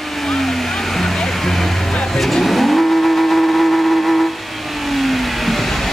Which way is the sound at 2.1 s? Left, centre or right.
Centre.